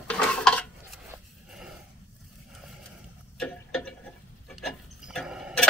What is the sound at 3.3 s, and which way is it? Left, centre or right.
Clock, centre.